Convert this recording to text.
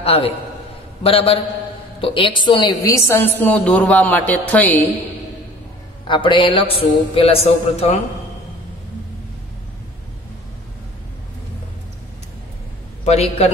આવે, બરાબર? તો 120 અંશનું દોરવા માટે થઈ આપણે લખશું. પેલા સૌપ્રથમ પરિકર.